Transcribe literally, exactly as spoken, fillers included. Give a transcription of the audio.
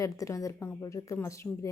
எடுத்துகிட்டு வந்திருப்பாங்க போல் இருக்குது மஷ்ரூம் பிரியாணி.